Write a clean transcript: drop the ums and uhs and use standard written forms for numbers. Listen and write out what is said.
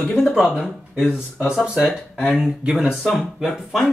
So given the problem is a subset and given a sum, we have to find